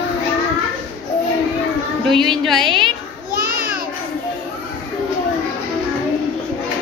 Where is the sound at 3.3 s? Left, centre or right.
Left.